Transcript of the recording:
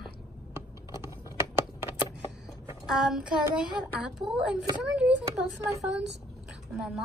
Because I have Apple, and for some reason both of my phones, my mom.